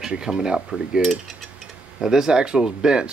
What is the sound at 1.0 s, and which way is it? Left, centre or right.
Mechanisms, centre.